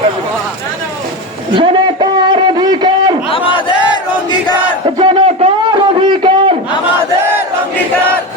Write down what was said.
জনতার অধিকার আমাদের অঙ্গীকার, জনতার অধিকার আমাদের অঙ্গীকার।